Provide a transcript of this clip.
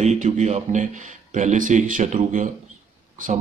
क्योंकि आपने पहले से ही शत्रु का।